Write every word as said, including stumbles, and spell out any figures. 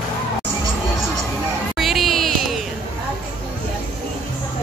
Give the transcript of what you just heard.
Pretty!